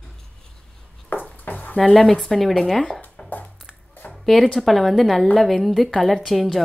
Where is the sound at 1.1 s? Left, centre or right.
Left.